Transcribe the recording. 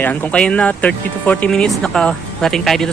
Ayan, kung kayo na 30 to 40 minutes nakarating tayo dito.